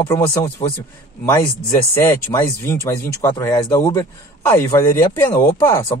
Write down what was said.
Promoção, se fosse mais 17, mais 20, mais 24 reais da Uber, aí valeria a pena. Opa, só.